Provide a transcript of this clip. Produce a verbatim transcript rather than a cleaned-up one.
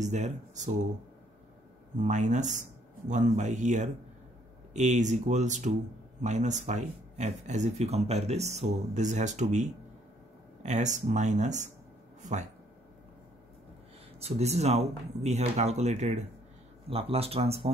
Is there, so minus one by here a is equals to minus five f, as if you compare this, so this has to be s minus five. So this is how we have calculated Laplace transform.